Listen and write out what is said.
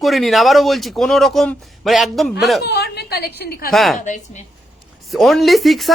করে নিন। আবারও বলছি, কোনো রকম মানে একদম মানে आपको और मैं कलेक्शन दिखाती हूँ दादा इसमें। অনলি 6।